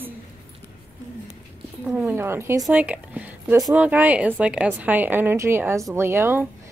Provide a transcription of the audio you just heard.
Oh my god, he's like, this little guy is like as high energy as Leo.